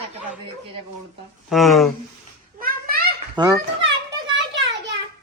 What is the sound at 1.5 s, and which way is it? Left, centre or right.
Speech, centre.